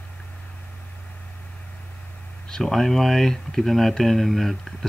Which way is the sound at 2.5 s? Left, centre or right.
Centre.